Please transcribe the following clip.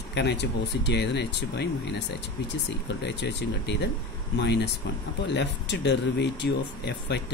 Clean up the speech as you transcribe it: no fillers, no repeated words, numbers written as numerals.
കാരണം H positive ആയതിന് h by minus h, which is equal to h എച്ചും cut ചെയ്താൽ minus one. അപ്പോൾ left derivative of f at.